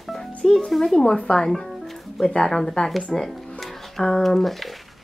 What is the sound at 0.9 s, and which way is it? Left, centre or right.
Speech, left.